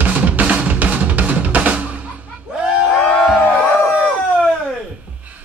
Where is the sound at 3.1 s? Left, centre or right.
Centre.